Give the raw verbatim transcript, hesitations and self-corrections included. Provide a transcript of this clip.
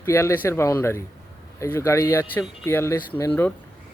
পিয়ারলেসের boundary. এই যে গাড়ি যাচ্ছে Peerless main road.